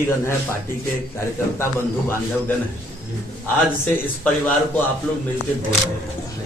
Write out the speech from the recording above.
गण है, पार्टी के कार्यकर्ता बंधु बांधवगण है, आज से इस परिवार को आप लोग मिलकर वोट दें।